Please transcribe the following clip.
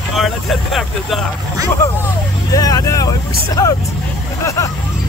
All right, let's head back to the dock. Whoa. Yeah, I know, we're soaked.